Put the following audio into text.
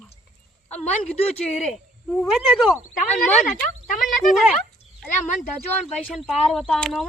આ મન કીધું ચહેરે. ઉવે ને તો. તમને નતો ધચો? તમને નતો ધચો? અલ્યા, મન ધજો અને પૈસા પાર બતાવવાનો.